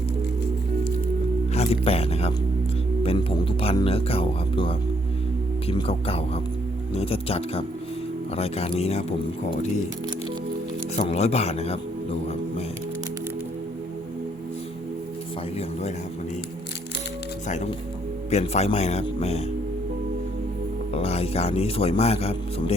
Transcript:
58นะครับ เป็นผงสุพรรณเนื้อเก่าครับดูครับ พิมพ์เก่าๆครับ เนื้อจัดๆครับ รายการนี้นะครับผมขอที่ 200 บาทนะครับ ดูครับแม่ ไฟเหลืองด้วยนะครับวันนี้ ใส่ต้องเปลี่ยนไฟใหม่นะครับแม่ รายการนี้สวยมากครับสมเด็จ